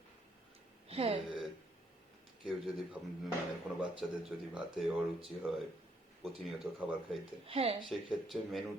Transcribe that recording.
হ্যাঁ। যে কেউ যদি মানে কোনো বাচ্চাদের যদি ভাতে অরুচি হয় প্রতিনিয়ত খাবার খাইতে, সেই ক্ষেত্রে মেনু।